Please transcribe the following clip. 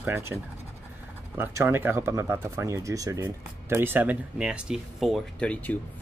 Scratching. Electronic, I hope I'm about to find your juicer, dude. 37, nasty, 4, 32,